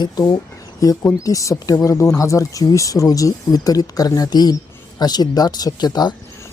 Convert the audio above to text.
तो 29 सप्टेंबर 2024 रोजी वितरित करण्यात येईल अशी दाट शक्यता.